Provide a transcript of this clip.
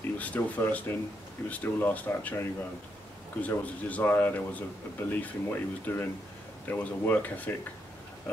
He was still first in, he was still last out of training ground, because there was a desire, there was a belief in what he was doing, there was a work ethic.